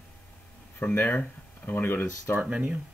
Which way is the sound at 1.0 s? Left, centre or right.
Left.